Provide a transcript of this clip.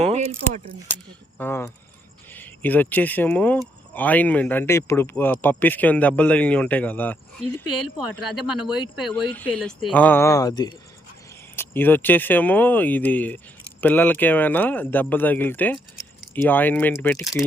పేలు పౌడర్ అనుకుంటుంది. ఇది వచ్చేసేమో ఆయింట్మెంట్. అంటే ఇప్పుడు పప్పీస్కి ఏమైనా దెబ్బలు తగిలినవి ఉంటాయి కదా. ఇది పేలు పౌడర్, అదే మన వైట్ పేలు వస్తే. అది. ఇది వచ్చేసేమో ఇది పిల్లలకి ఏమైనా దెబ్బ తగిలితే ఈ ఆయింట్మెంట్ పెట్టి క్లీన్.